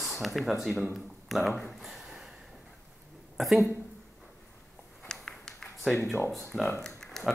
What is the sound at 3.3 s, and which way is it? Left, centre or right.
Speech, centre.